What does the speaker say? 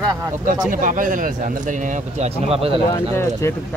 ఒక్క చిన్న పాపకి తగలాలి సార్, అందరు తగిలిన చిన్న పాపకి తగలాలి. చేతికి.